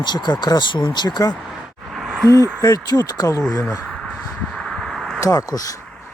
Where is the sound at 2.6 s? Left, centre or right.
Left.